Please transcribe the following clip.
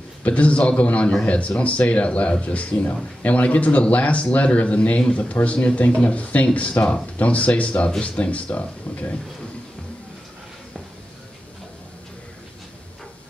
But this is all going on in your head, so don't say it out loud, just, you know. And when I get to the last letter of the name of the person you're thinking of, think stop. Don't say stop, just think stop, okay?